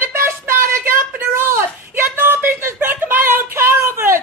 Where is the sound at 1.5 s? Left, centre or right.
Right.